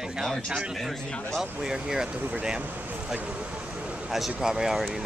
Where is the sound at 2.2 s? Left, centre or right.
Right.